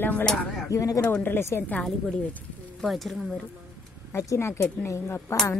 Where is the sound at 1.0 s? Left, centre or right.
Left.